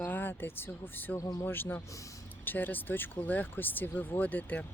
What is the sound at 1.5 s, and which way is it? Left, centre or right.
Speech, left.